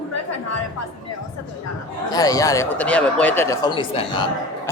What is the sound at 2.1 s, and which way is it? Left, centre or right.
Speech, centre.